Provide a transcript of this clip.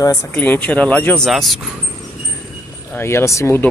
Então essa cliente era lá de Osasco. Aí ela se mudou